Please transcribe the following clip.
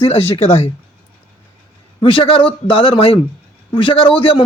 अशी शक्यता आहे. विशाखा राऊत, दादर माहीम. विशाखा राऊत या.